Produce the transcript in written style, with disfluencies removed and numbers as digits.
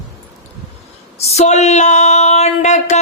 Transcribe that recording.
சொல்லாண்ட.